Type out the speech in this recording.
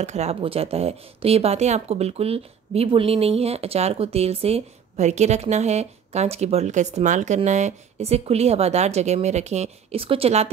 ख़राब हो जाता है। तो ये बातें आपको बिल्कुल भी भूलनी नहीं है। अचार को तेल से भर के रखना है, कांच की बॉटल का इस्तेमाल करना है, इसे खुली हवादार जगह में रखें, इसको चलाते।